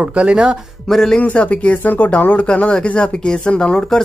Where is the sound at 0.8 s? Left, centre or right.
Centre.